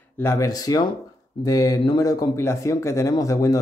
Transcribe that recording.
La versión del número de compilación que tenemos de Windows.